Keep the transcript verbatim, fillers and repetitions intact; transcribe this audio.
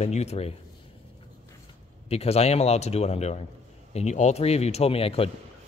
Than you three. Because I am allowed to do what I'm doing. And you, all three of you told me I could.